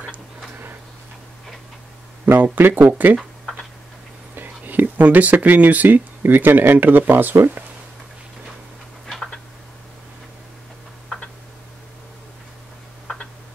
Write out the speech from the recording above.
Now click OK. On this screen you see we can enter the password.